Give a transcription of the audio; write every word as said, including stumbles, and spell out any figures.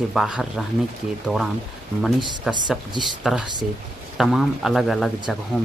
बाहर रहने के दौरान मनीष कश्यप जिस तरह से तमाम अलग अलग जगहों।